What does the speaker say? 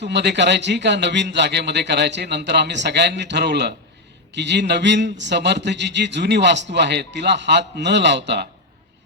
मध्ये करायची का नवीन जागेमध्ये करायची. नंतर आम्ही सगळ्यांनी ठरवलं की जी नवीन समर्थची जी जुनी वास्तू आहे तिला हात न लावता.